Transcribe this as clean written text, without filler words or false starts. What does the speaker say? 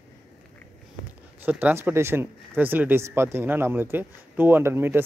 So transportation facilities பார்த்தீங்கன்னா நம்மளுக்கு 200 metres.